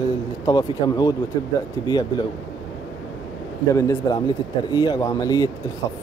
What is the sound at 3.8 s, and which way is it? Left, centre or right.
Speech, centre.